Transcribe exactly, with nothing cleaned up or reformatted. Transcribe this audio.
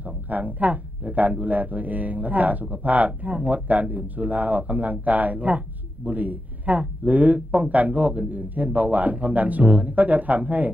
สองครั้ง ค่ะ โดยการดูแลตัวเองรักษาสุขภาพ ค่ะ งดการดื่มสุราออกกำลังกายลด ค่ะ บุหรี่ ค่ะ หรือป้องกันโรคอื่นๆ เช่นเบาหวานความดันสูง อืม อันนี้ก็จะทำให้